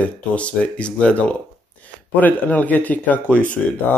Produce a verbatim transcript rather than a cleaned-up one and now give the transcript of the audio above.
To sve izgledalo. Pored analgetika koji su joj dali,